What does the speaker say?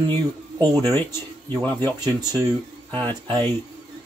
When you order it, you will have the option to add a